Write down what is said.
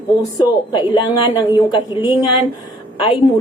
Puso. Kailangan ang iyong kahilingan ay